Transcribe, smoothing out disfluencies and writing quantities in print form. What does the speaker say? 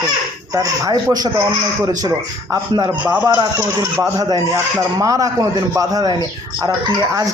তার ভাইপোর সাথে অন্যায় করেছিল, আপনার বাবারা কোনোদিন বাধা দেয়নি, আপনার মারা কোনোদিন বাধা দেয়নি, আর আপনি আজ।